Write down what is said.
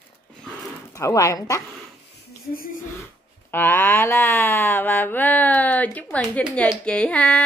Thổi hoài không tắt. À là bà vơ, chúc mừng sinh nhật chị ha.